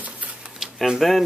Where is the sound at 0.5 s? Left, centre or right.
Centre.